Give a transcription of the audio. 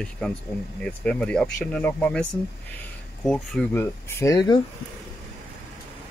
Ganz unten. Jetzt werden wir die Abstände nochmal messen. Kotflügel, Felge.